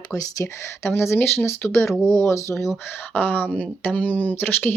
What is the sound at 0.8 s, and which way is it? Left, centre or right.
Speech, left.